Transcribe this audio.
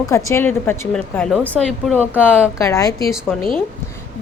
Cut చేయలేదు పచ్చిమిరపకాయలు. So ఇప్పుడు ఒక కడాయి తీసుకొని.